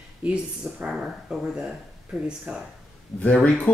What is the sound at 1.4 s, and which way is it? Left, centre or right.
Speech, centre.